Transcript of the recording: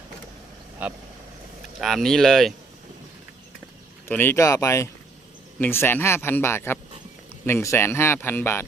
ครับ ตามนี้เลย ตัวนี้ก็ไป 105,000 บาทครับ 105,000 บาท